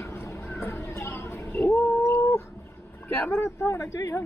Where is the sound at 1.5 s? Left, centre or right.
Left.